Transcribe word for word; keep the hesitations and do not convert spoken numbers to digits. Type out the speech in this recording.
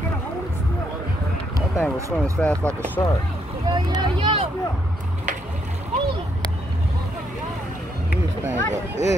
That thing was swimming fast like a shark. Yo, yo, yo. These things are big.